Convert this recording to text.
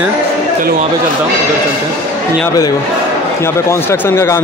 चलो वहाँ पे चलता हूँ, उधर चलते हैं। यहाँ पे देखो, यहाँ पे कंस्ट्रक्शन का काम।